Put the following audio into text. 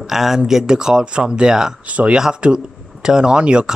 and get the code from there. So you have to turn on your